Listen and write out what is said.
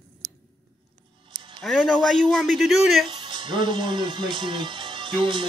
I don't know why you want me to do this. You're the one that's making it, doing the.